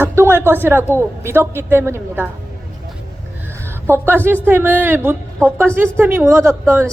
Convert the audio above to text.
작동할 것이라고 믿었기 때문입니다. 법과 시스템이 무너졌던